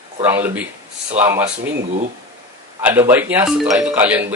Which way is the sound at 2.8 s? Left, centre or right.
Centre.